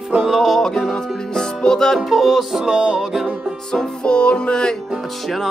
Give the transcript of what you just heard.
Från lagen att bli spottad på slagen som får mig att känna.